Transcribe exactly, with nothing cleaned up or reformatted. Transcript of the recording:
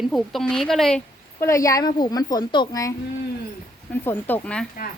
ผูกตรงนี้ก็เลย ก็เลยย้ายมาผูกมันฝนตกไง อืม มันฝนตกนะ จ้ะ